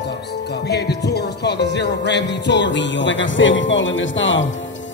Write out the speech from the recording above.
We had the tour, it's called the Zero Gravity Tour. Like I said, we fall in this style.